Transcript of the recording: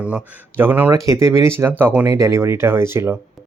যখন আমরা খেতে বেরিয়েছিলাম তখন এই ডেলিভারিটা হয়েছিল।